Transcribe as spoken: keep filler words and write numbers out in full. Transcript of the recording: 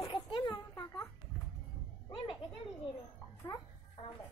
Kecil mana kakak? Ini mbak kecil di sini. Hah? Orang mbak.